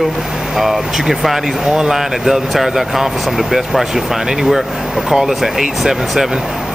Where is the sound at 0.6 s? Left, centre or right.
Centre.